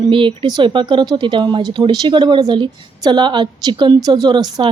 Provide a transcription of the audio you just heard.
मी एकटी स्वयंपाक करत होती, त्यामुळे माझी थोडीशी गडबड झाली. चला, आज चिकनचा जो रस्सा.